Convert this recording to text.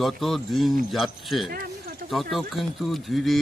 যত দিন যাচ্ছে তত কিন্তু ধীরে।